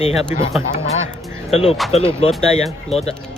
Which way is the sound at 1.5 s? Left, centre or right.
Left.